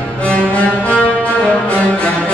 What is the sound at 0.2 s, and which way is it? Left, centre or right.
Music, left.